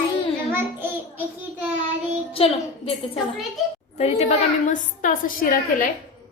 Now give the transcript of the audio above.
चलो देते, चला. तर इथे बघा, मी मस्त असा शिरा केलाय.